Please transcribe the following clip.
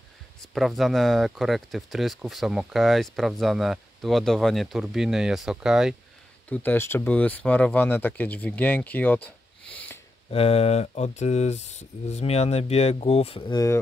Sprawdzane korekty wtrysków są ok, sprawdzane doładowanie turbiny jest ok. Tutaj jeszcze były smarowane takie dźwigienki od zmiany biegów.